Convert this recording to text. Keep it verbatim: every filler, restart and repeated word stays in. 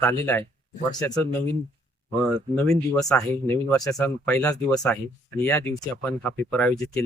आलेला आहे. वर्षाचं नवीन अ, नवीन दिवस आहे, नवीन वर्षाचा पहिलाच दिवस आहे आणि या दिवशी आपण हा पेपर आयोजित केला.